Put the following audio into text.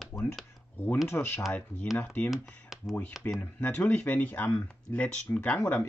Und runterschalten, je nachdem, wo ich bin. Natürlich, wenn ich am letzten Gang oder am